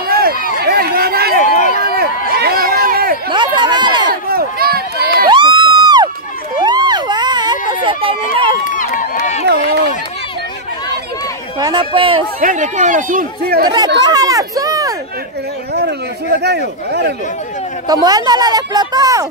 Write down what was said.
¡Ey, no vale! ¡No vale! ¡No vale! ¡No se vale! Esto se terminó. No. Bueno, pues. ¡Ey, recoja el azul! ¡Siga el azul! ¡Recoja el azul! Agárrenlo, el azul es de ellos, agárrenlo. Como él no la explotó.